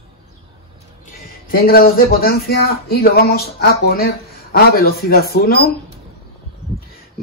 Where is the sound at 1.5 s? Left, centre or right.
Left.